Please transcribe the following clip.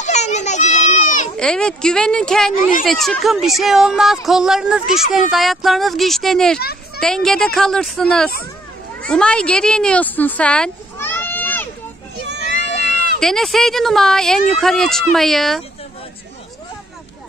Kendime güveniyorum. Evet, güvenin kendinize. Çıkın, bir şey olmaz. Kollarınız güçlenir, ayaklarınız güçlenir. Dengede kalırsınız. Umay, geri iniyorsun sen. Deneseydin Umay en yukarıya çıkmayı.